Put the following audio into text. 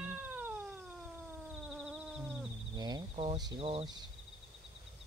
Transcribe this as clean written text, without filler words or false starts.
ね、ごしごし。